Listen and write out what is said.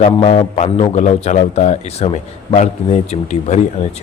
ગામમાં પાનનો ગલાવ ચલાવતા ઈસમે બાળકીને ચીમટી ભરી અને.